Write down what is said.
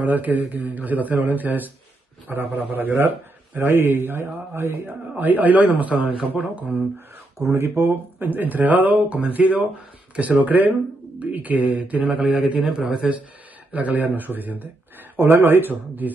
Verdad es que la situación de Valencia es para llorar, pero ahí lo hay demostrado en el campo, ¿no? Con un equipo entregado, convencido, que se lo creen y que tienen la calidad que tienen, pero a veces la calidad no es suficiente. Oblak lo ha dicho,